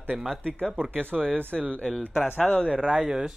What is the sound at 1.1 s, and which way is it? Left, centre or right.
Speech, centre.